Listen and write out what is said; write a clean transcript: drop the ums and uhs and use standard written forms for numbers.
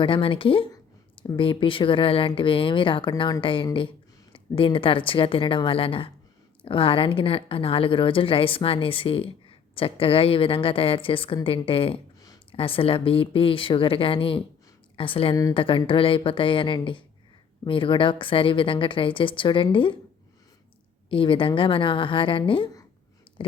కూడా మనకి BP, sugar అలాంటివి ఏమీ రాకుండా ఉంటాయండి దీన్ని తరచుగా తినడం వలన. వారానికి 4 రోజులు రైస్ మానేసి చక్కగా ఈ విధంగా తయారు చేసుకుని తింటే అసలు బీపీ, షుగర్ కానీ అసలు ఎంత కంట్రోల్ అయిపోతాయనండి. మీరు కూడా ఒకసారి ఈ విధంగా ట్రై చేసి చూడండి. ఈ విధంగా మన ఆహారాన్ని.